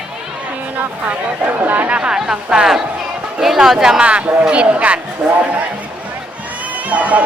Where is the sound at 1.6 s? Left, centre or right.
Right.